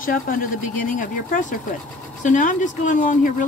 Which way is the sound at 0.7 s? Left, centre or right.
Left.